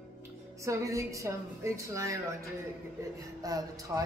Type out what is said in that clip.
So with each layer I do the tie.